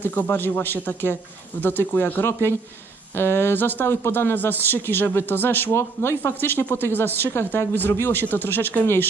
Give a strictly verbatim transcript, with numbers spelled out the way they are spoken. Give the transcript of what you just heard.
Tylko bardziej właśnie takie w dotyku jak ropień. E, zostały podane zastrzyki, żeby to zeszło. No i faktycznie po tych zastrzykach tak jakby zrobiło się to troszeczkę mniejsze.